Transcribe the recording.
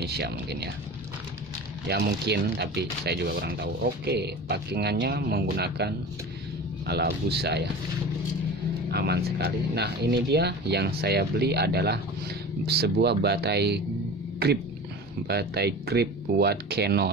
Indonesia mungkin ya. Ya mungkin, tapi saya juga kurang tahu. Oke, packingannya menggunakan ala busa ya, aman sekali. Nah, ini dia yang saya beli adalah sebuah baterai grip buat Canon.